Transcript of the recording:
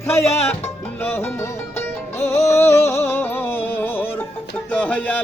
খায়া লহম ওর দয়াল।